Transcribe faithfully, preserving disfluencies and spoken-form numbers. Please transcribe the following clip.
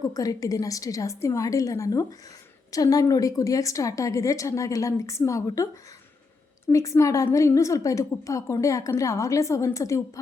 Cooker ಇಟ್ಟಿದ್ದೀನಿ ಅಷ್ಟೇ, ಜಾಸ್ತಿ ಮಾಡಿಲ್ಲ ನಾನು. ಚೆನ್ನಾಗಿ ನೋಡಿ ಕುದಿಯೋಕ್ಕೆ ಸ್ಟಾರ್ಟ್ ಆಗಿದೆ. ಚೆನ್ನಾಗೆಲ್ಲ ಮಿಕ್ಸ್ ಮಾಡಿಬಿಟ್ಟು, ಮಿಕ್ಸ್ ಮಾಡಾದಮೇಲೆ ಇನ್ನೂ ಸ್ವಲ್ಪ ಇದಕ್ಕೆ ಉಪ್ಪು ಹಾಕ್ಕೊಂಡು, ಯಾಕಂದರೆ ಆವಾಗಲೇ ಸಹ ಒಂದು ಸತಿ ಉಪ್ಪು.